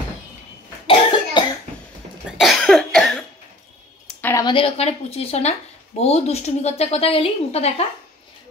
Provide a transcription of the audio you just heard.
আর আমাদের ওখানে পুচি সোনা বহু দুষ্টুমি করতে। কোথায় গেলি? মুখটা দেখা।